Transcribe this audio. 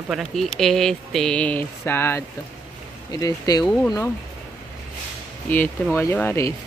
Por aquí este, exacto. Mire este uno. Y este me voy a llevar este.